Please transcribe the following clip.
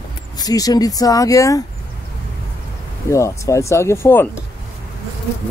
Zwischen die Zarge. Ja, zwei Zarge voll.